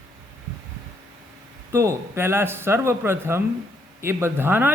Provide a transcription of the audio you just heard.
તો પહેલાં સર્વપ્રથમ એ બધાના.